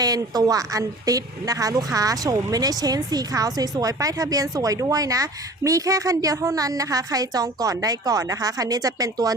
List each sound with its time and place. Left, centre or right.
0.0 s a woman's voice: right